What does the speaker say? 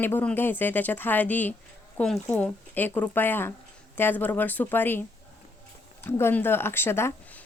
भरून घ्यायचं आहे. त्याच्यात हळदी, कुंकू, 1 रुपया, त्याचबरोबर सुपारी, गंध, अक्षदा.